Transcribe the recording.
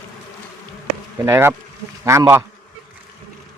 เป็นไงครับ งามบ่